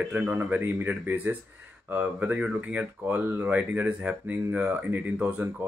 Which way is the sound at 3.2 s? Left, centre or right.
Right.